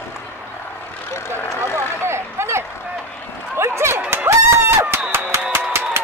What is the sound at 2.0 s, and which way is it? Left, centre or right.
Vehicle, right.